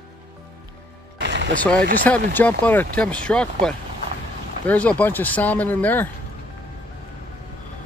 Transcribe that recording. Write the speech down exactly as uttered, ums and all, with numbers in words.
That's why I just had to jump out of Tim's truck, but there's a bunch of salmon in there.